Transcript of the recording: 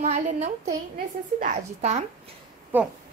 Malha não tem necessidade, tá? Bom,